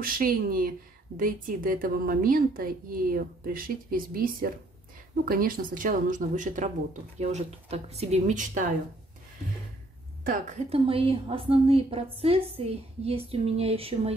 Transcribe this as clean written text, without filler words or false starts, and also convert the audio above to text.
Предвкушении дойти до этого момента и пришить весь бисер. Ну, конечно, сначала нужно вышить работу. Я уже тут так себе мечтаю. Так, это мои основные процессы. Есть у меня еще мои.